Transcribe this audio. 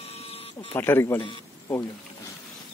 Badar iki paling. Oh iya.